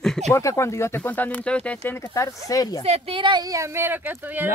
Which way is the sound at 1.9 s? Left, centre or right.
Left.